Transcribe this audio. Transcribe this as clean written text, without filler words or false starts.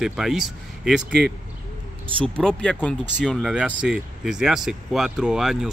País es que su propia conducción, la de desde hace 4 años.